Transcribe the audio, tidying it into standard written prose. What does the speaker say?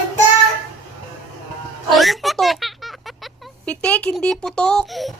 Ano putok? Pitik, hindi putok.